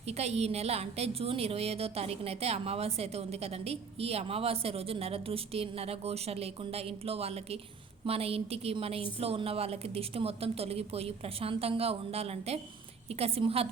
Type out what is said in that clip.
ఇక ఈ నెల అంటే జూన్ 25వ తారీఖునైతే అమావాస్య అయితే ఉంది కదండి. ఈ అమావాస్య రోజు నరదృష్టి నరఘోష లేకుండా ఇంట్లో వాళ్ళకి, మన ఇంటికి, మన ఇంట్లో ఉన్న వాళ్ళకి దిష్టి మొత్తం తొలగిపోయి ప్రశాంతంగా ఉండాలంటే ఇక సింహ.